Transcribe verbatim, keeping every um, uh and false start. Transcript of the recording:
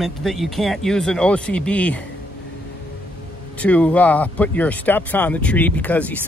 That you can't use an O C B to uh, put your steps on the tree because he